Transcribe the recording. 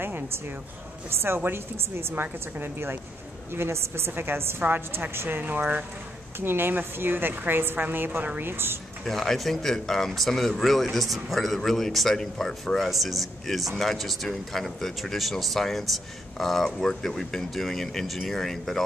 Into? If so, what do you think some of these markets are going to be like, even as specific as fraud detection, or can you name a few that Cray is finally able to reach? Yeah, I think that some of the really, this is part of the really exciting part for us is not just doing kind of the traditional science work that we've been doing in engineering, but